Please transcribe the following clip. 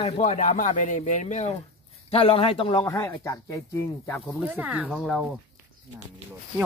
ให้พ่อดราม่าไปในเบนแมว ถ้าร้องไห้ต้องร้องไห้ออกจากใจจริง จากความรู้สึกจริงของเรา